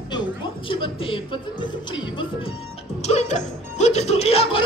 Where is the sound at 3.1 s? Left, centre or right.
Left.